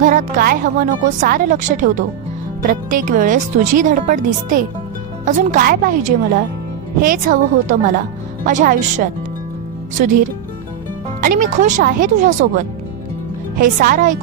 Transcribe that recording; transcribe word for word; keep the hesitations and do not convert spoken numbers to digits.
घरात काय हवं नको सारं लक्ष ठेवतो. प्रत्येक वेळेस तुझी धडपड दिसते. अजून काय पाहिजे मला? हेच हवं होतं मला माझ्या आयुष्यात सुधीर, आणि मी खुश आहे तुझ्यासोबत. हे सारं ऐकून.